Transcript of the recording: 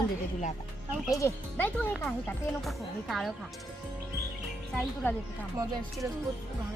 देते तुला आता. हे घे. नाही, तू हे खा, हे खा, ते नको खाऊ, हे काळं खा. साहिल, तुला देते, थांब. माझा एक्सपिरियन्स खूप.